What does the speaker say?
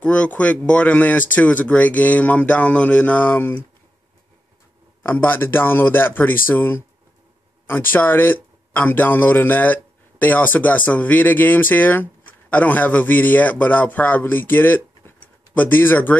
Real quick, Borderlands 2 is a great game. I'm downloading, I'm about to download that pretty soon. Uncharted, I'm downloading that. They also got some Vita games here. I don't have a Vita yet, but I'll probably get it. But these are great.